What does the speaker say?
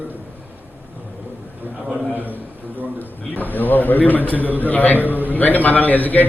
అన్నీ మంచి జరుగుతాయి. ఇవన్నీ మనల్ని ఎడ్యుకేట్.